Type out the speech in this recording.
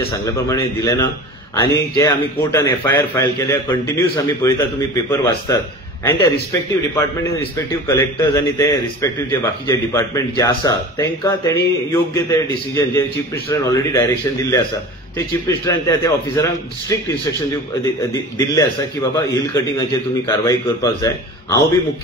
सांगल्या प्रमाणे दिले ना आनी जे आमी कोर्टान एफआयआर फायल केल्या, कंटिन्युअस आमी पळयता, तुमी पेपर वाचतात आनी ते respective department, respective collectors आनी ते रिस्पेक्टीव जे बाकीचे डिपार्टमेंट जे आसा तांकां तेणी योग्य ते डिसिजन जे चीफ मिनिस्टरान ऑलरेडी डायरेक्शन दिल्ले आसा, ते चीफ मिनिस्टरान त्या त्या ऑफिसरांक स्ट्रिक्ट इन्स्ट्रक्शन दिल्ले आसा की बाबा हिल कटिंगाचेर तुमी कारवाई करपाक जाय. हांव बी मुख्य.